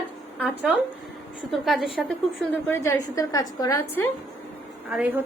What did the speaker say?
আঁচল সুতোর কাজের সাথে খুব সুন্দর করে জারি সুতোর কাজ করা আছে। আর এই।